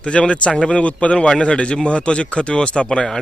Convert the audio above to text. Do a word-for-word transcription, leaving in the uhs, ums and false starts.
त्याच्यामध्ये चांगल्यापणे उत्पादन वाढण्यासाठी जे महत्त्वाचे खत व्यवस्थापन आहे.